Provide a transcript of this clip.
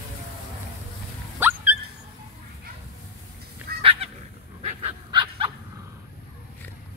(no speech)